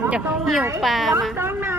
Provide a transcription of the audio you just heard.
จะหิ้วปลามา